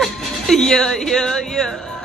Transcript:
Yeah.